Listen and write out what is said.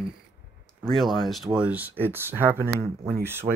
Realized was it's happening when you swipe.